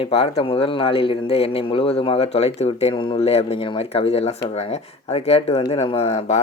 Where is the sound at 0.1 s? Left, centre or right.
Left.